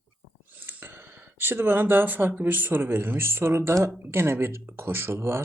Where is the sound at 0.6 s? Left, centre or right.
Right.